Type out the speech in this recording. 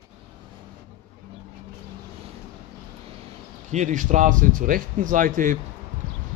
Hier die Straße zur rechten Seite.